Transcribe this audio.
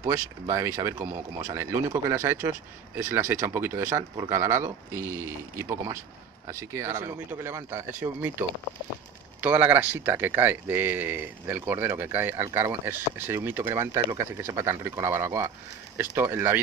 Pues vais a ver cómo salen. Lo único que las ha hecho es las echa un poquito de sal por cada lado y poco más. Así que ahora ese humito que levanta, ese humito, toda la grasita que cae del cordero que cae al carbón, ese humito que levanta es lo que hace que sepa tan rico la barbacoa. Esto en la vida.